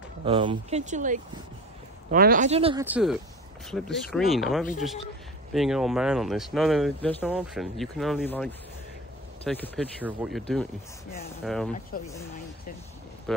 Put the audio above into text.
Can't you like? I don't know how to flip the screen. I might be just being an old man on this. No, there's no option. You can only like take a picture of what you're doing. Yeah, actually in mine too. But